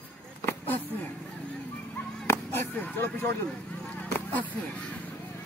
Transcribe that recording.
ऐसे ऐसे, चलो पीछे और जल्दी। ऐसे।